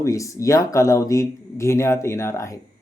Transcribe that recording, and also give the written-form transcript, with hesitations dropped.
या कालावधीत घेण्यात येणार आहे.